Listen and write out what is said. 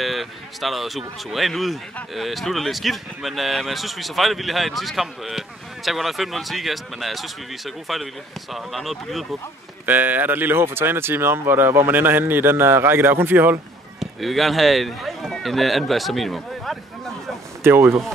Starter suverænt ud, slutter lidt skidt, men jeg synes, vi så fightervilje her i den sidste kamp. Taber godt nok 5-0 til Ikast, men jeg synes, vi viser god fightervilje, så der er noget at bygge videre på. Hvad er der lille håb for trænerteamet om, hvor man ender henne i den række? Der er jo kun 4 hold. Vi vil gerne have en anden plads som minimum. Det håber vi på.